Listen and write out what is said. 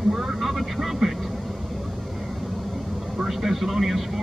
Word of a trumpet. 1 Thessalonians 4.